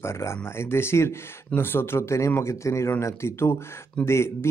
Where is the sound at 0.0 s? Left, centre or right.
Left.